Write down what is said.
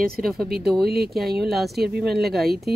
ये सिर्फ अभी दो ही लेके आई हूँ, लास्ट ईयर भी मैंने लगाई थी।